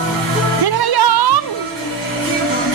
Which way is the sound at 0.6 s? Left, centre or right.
Right.